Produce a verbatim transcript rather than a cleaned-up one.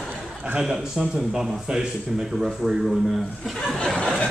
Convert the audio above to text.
I had that something about my face that can make a referee really mad.